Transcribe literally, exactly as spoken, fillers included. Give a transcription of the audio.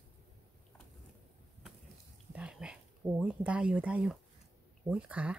ได้ไหมโอ้ยได้อยู่ได้อยู่ โอ้ยขา